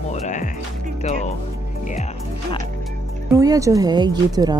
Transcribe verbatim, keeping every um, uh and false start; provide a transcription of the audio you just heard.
हो रहा है, तो या। रूया जो है ये तो।